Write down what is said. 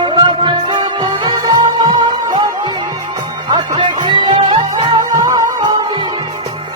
আসবে কি?